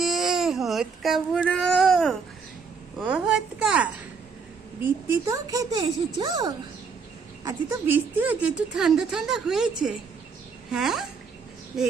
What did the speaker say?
হতকা বুড়ো, ও হতকা, বৃষ্টি তো খেতে এসেছো? আজকে তো বৃষ্টি হয়েছে, একটু ঠান্ডা ঠান্ডা হয়েছে। হ্যাঁ।